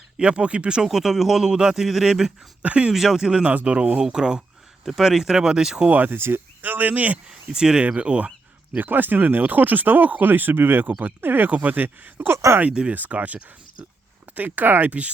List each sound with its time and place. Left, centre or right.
0.2 s speech: right
0.8 s a man's voice: centre
1.7 s a man's voice: centre
2.6 s speech: right
2.9 s a man's voice: centre
3.4 s a man's voice: right
4.0 s a man's voice: centre
6.1 s speech: right
6.6 s speech: right
7.3 s a man's voice: centre
8.8 s speech: right
11.5 s a man's voice: right
14.3 s speech: right